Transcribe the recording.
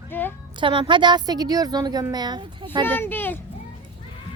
Tamam hadi Asya, gidiyoruz onu gömmeye. Hadi. Şu an değil.